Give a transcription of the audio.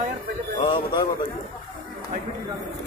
हाँ बताए।